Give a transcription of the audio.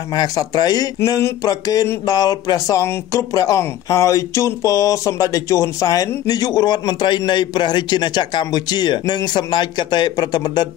មហាក្សត្រី និងប្រគេនដល់ព្រះសង្ឃគ្រប់ព្រះអង្គ ហើយជូនពរសម្ដេចតេជោហ៊ុនសែន នាយករដ្ឋមន្ត្រីនៃព្រះរាជាណាចក្រកម្ពុជា និងសម្ដេចគតិព្រឹទ្ធបណ្ឌិត។